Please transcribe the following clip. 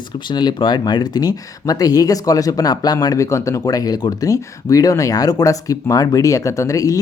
ಡಿಸ್ಕ್ರಿಪ್ಷನಲ್ಲಿ ಪ್ರೊವೈಡ್ ಮಾಡಿರ್ತೀನಿ. ಮತ್ತು ಹೇಗೆ ಸ್ಕಾಲರ್ಶಿಪ್ಪನ್ನು ಅಪ್ಲೈ ಮಾಡಬೇಕು ಅಂತಲೂ ಕೂಡ ಹೇಳ್ಕೊಡ್ತೀನಿ. ವಿಡಿಯೋನ ಯಾರು ಕೂಡ ಸ್ಕಿಪ್ ಮಾಡಬೇಡಿ, ಯಾಕಂತಂದರೆ ಇಲ್ಲಿ.